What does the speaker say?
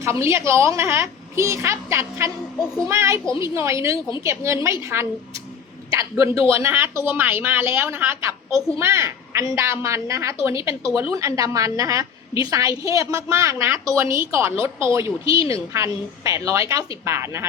คำเรียกร้องนะคะ พี่ครับจัดคันโอคุมาให้ผมอีกหน่อยนึง ผมเก็บเงินไม่ทัน จัดด่วนๆนะคะ ตัวใหม่มาแล้วนะคะ กับโอคุมาอันดามันนะคะ ตัวนี้เป็นตัวรุ่นอันดามันนะคะ ดีไซน์เทพมากๆนะ ตัวนี้ก่อนลดโปรอยู่ที่ 1,890 บาทนะคะ